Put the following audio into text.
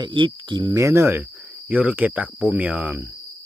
잎 뒷면을 이렇게 딱 보면.